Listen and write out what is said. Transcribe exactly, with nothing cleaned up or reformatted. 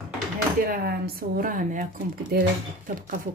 هذه راه مصوراها معكم، دايرة طبقه فوق.